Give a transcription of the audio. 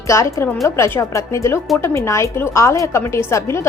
కార్యక్రమంలో ప్రజాప్రతినిధులు, కూటమి నాయకులు, ఆలయ కమిటీ సభ్యులు.